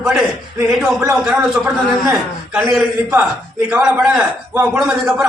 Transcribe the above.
படு. நீ நைட்டு உன் பிள்ளை உன் கனவுல சொப்பனத்துல நின்று கண்ணுகளுக்கு நிப்பா. நீ கவலைப்படாத. உன் குடும்பத்துக்கு அப்புறம்.